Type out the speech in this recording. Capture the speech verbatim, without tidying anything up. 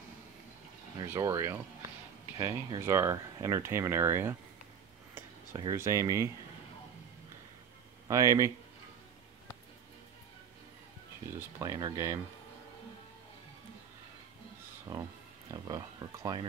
There's Oreo. Okay, here's our entertainment area. So here's Amy. Hi, Amy. She's just playing her game. So, have a recliner.